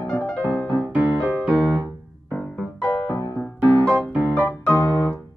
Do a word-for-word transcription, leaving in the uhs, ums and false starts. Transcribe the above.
(no speech)